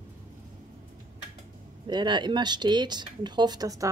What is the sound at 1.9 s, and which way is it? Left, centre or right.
Speech, centre.